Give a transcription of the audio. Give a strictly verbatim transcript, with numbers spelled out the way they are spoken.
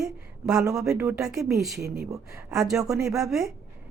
ভালোভাবে ডোটাকে মিশিয়ে নিব। আর যখন এভাবে